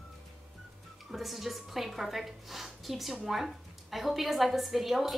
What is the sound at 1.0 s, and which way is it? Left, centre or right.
A woman's voice, centre.